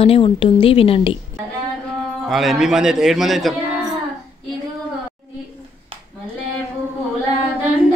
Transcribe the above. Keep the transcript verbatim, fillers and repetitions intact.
ఉంటుంది, వినండి. ఎనిమిది మంది అయితే ఏడు మంది అవుతారు. మల్లె పువ్వుల దండ.